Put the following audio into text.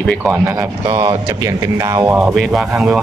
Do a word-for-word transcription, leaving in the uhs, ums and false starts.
ไปก่อนนะครับ ก็จะเปลี่ยนเป็นดาวเวทว่าข้างเวล